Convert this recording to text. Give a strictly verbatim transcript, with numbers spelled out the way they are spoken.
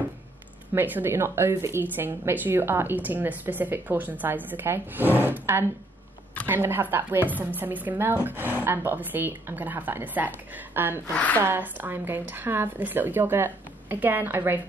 Make sure that you're not overeating. Make sure you are eating the specific portion sizes, okay? Um, I'm gonna have that with some semi-skim milk, um, but obviously I'm gonna have that in a sec. Um, but first, I'm going to have this little yogurt. Again, I rave